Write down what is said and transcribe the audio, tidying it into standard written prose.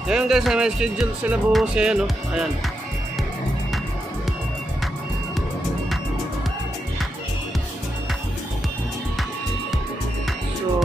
Ngayon guys, ay may schedule sila buhos ngayon, no? Ayan. So,